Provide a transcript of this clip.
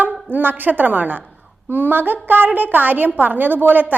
നക്ഷത്രമാണ്. മകക്കാരുടെ കാര്യം പറഞ്ഞതുപോലെ.